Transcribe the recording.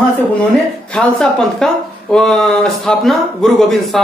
से उन्होंने खालसा पंथ का स्थापना गुरु गोबिंद।